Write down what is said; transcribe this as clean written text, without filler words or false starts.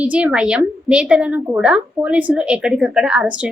BJYM నేతలను కూడా పోలీసులు ఎక్కడికక్కడ అరెస్ట్.